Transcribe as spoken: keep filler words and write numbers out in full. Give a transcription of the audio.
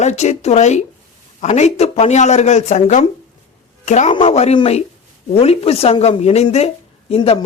வளர்ச்சித்துறை அனைத்து பணியாளர்கள் சங்கம், கிராம வறுமை ஒழிப்பு சங்கம் இணைந்து இந்த.